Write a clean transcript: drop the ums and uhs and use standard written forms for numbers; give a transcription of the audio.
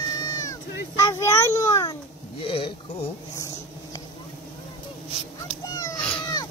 I found one. Yeah, cool.